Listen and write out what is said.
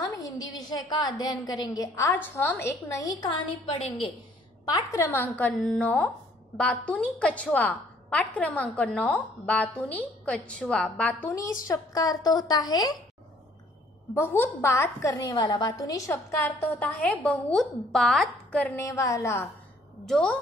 हम हिंदी विषय का अध्ययन करेंगे। आज हम एक नई कहानी पढ़ेंगे। पाठ क्रमांक 9, बातूनी कछुआ। पाठ क्रमांक 9, बातूनी कछुआ। बातूनी इस शब्द का अर्थ होता है बहुत बात करने वाला। बातूनी शब्द का अर्थ होता है बहुत बात करने वाला। जो।